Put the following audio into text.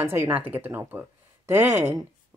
I tell you not to get the notebook. Then